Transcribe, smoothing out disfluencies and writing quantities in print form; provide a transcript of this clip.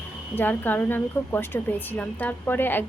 যার কারণে আমি খুব কষ্ট পেয়েছিলাম। তারপরে।